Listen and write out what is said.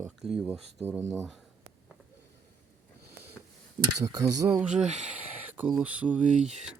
Так, ліва сторона. Заказав вже колосовий.